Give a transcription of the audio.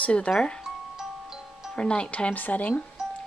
Soother for nighttime setting.